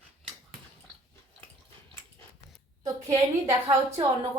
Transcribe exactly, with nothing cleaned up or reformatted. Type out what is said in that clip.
তো খেয়ে নিই, দেখা হচ্ছে অন্য।